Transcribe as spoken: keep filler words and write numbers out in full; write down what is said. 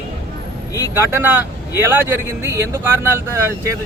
ఈ ఘటన ఎలా జరిగింది, ఎందుకు కారణాల చేత?